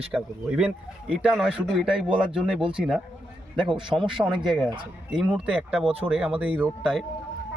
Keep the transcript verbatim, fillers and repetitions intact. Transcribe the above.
পরিষ্কার করবো। ইভেন এটা নয়, শুধু এটাই বলার জন্যই বলছি না, দেখো সমস্যা অনেক জায়গায় আছে। এই মুহূর্তে একটা বছরে আমাদের এই রোডটায়।